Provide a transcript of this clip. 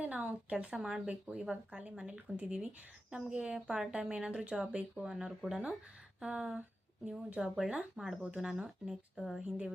ನಾವು ಕೆಲಸ ಮಾಡಬೇಕು, ಇವಾಗ ಖಾಲಿ ಮನೇಲಿ ಕುಂತಿದ್ದೀವಿ, ನಮಗೆ ಪಾರ್ಟ್ ಟೈಮ್ ಏನಾದರೂ ಜಾಬ್ ಬೇಕು ಅನ್ನೋರು ಕೂಡ ನೀವು ಜಾಬ್ಗಳನ್ನ ಮಾಡ್ಬೋದು. ನಾನು ನೆಕ್ಸ್ಟ್ ಹಿಂದೆ.